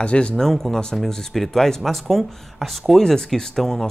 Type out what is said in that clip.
Às vezes não com nossos amigos espirituais, mas com as coisas que estão ao nosso